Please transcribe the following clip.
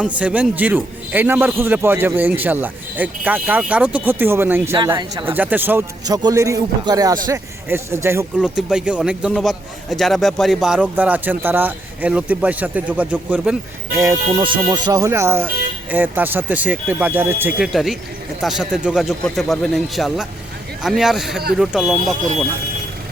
70 এই নাম্বার খুঁজলে পাওয়া যাবে ইনশাল্লাহ। কারো তো ক্ষতি হবে না ইনশাল্লাহ, যাতে সকলেরই উপকারে আসে। যাই হোক, লতিফ ভাইকে অনেক ধন্যবাদ। যারা ব্যাপারী বা আড়তদার আছেন তারা লতিফ ভাইয়ের সাথে যোগাযোগ করবেন। কোনো সমস্যা হলে তার সাথে, সে একটি বাজারের সেক্রেটারি, তার সাথে যোগাযোগ করতে পারবেন ইনশাল্লাহ। আমি আর ভিডিওটা লম্বা করব না।